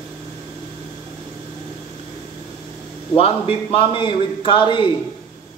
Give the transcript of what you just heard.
One beef mami with curry.